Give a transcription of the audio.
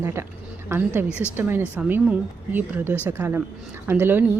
అంత విశిష్టమైన సమయము ఈ ప్రదోషకాలం. అందులోని.